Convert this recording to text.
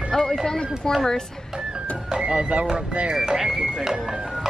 Oh, we found the performers. Oh, that were up there. That's what they were on.